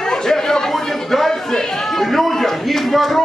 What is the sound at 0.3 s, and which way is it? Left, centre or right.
Chatter, centre.